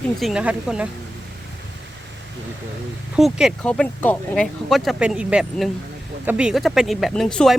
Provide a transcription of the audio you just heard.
จริง ๆ นะคะ ทุกคนนะ ภูเก็ตเขาเป็นเกาะไงเขาก็จะเป็นอีกแบบหนึ่งกระบี่ก็จะเป็นอีกแบบหนึ่งสวย